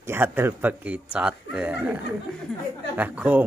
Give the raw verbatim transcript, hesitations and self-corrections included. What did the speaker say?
Gatel bekicot. Aku.